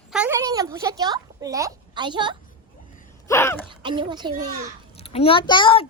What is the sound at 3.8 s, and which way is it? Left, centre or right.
Speech, centre.